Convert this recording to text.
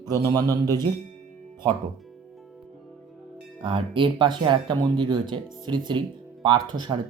প্রণবানন্দজির photo. আর এর পাশে আর একটা মন্দির রয়েছে, শ্রী শ্রী পার্থসারথী।